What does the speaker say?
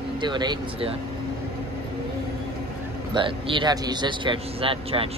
Do what Aiden's doing. But you'd have to use this trash because that trash.